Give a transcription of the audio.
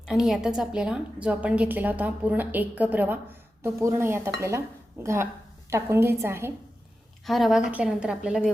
आणि यातच आपल्याला जो आपण घेतलेला होता पूर्ण 1 कप रवा, तो पूर्ण यात आपल्याला टाकून घ्यायचा आहे. हा रवा घातल्यानंतर आपल्याला.